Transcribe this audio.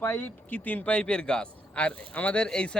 Pipe কি 3 পাইপের গাছ। আর আমাদের এই।